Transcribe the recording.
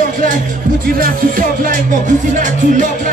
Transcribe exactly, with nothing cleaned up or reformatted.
बुझिरहेको छु सबलाई, म खुसी राख्छु लभलाई।